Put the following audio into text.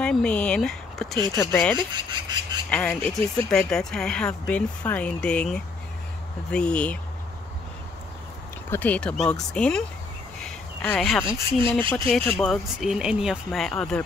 My main potato bed, and it is the bed that I have been finding the potato bugs in. I haven't seen any potato bugs in any of my other